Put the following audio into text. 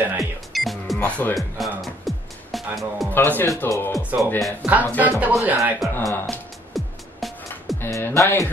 ゃないよ。うん、まあそうだよね。うん。パラシュートそうで簡単ってことじゃないから。うん。ナイフ。